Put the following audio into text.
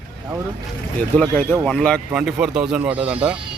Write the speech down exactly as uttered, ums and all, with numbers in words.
ఎద్దులకైతే one lakh twenty four thousand పడ్డదంట.